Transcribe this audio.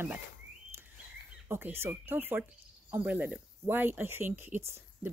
I'm back. Okay, so Tom Ford Ombré Leather. Why I think it's the